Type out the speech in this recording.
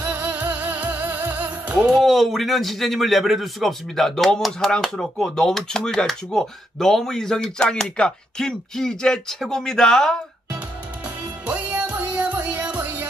오, 우리는 희재님을 내버려둘 수가 없습니다. 너무 사랑스럽고 너무 춤을 잘 추고 너무 인성이 짱이니까 김희재 최고입니다. 뭐야 뭐야 뭐야 뭐야.